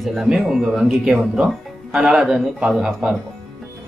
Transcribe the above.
எல்லாமே உங்கள் வங்கிக்கே வந்துடும். அதனால் அது வந்து பாதுகாப்பாக இருக்கும்.